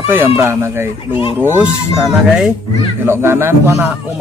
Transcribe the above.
Apa ya mrana kae? Lurus, rana kae. Belok kanan ku ana.